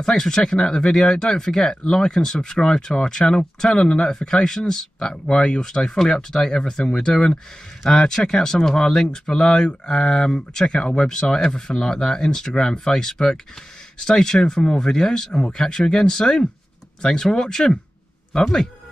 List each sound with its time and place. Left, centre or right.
0.0 s speech: centre